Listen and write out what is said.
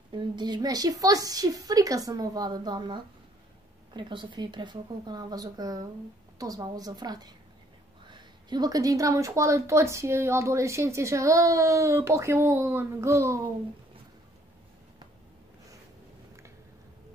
Deci mi-a și fost și frică să mă vadă doamna. Cred că o să fie prefăcut când am văzut că toți m-au văzut, frate. Și după când intram în școală, toți adolescenții așa, Pokémon Go!